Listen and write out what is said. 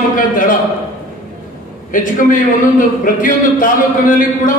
ದಳ ಹೆಚ್ಚು ಕಮ್ಮಿ ಒಂದೊಂದು ಪ್ರತಿಯೊಂದು ತಾಲೂಕಿನಲ್ಲಿ ಕೂಡ.